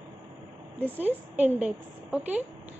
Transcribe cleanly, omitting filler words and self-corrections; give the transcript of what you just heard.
This is index. Okay.